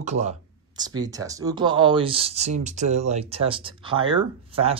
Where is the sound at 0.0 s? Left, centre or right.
Centre.